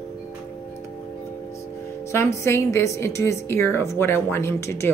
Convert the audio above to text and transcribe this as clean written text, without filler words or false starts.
So I'm saying this into his ear of what I want him to do.